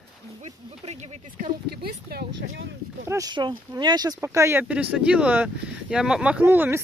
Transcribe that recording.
Выпрыгивает из коробки быстро, а у Шаньон. Хорошо. У меня сейчас, пока я пересадила, я махнула.